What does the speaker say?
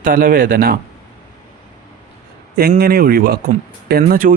തലവേദന എങ്ങനെ ഒഴിവാക്കും എന്ന.